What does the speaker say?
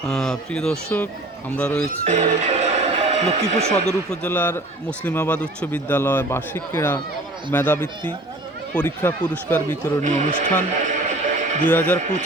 প্রিয় দর্শক, আমরা রয়েছি লক্ষ্মীপুর সদর উপজেলার মুসলিমাবাদ উচ্চ বিদ্যালয় বার্ষিক ক্রীড়া মেধাবৃত্তি পরীক্ষা পুরস্কার বিতরণী অনুষ্ঠান 2025।